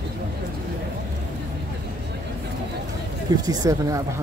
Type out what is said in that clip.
57 out of 100.